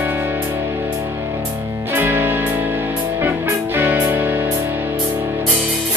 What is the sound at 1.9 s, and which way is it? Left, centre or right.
Music, right.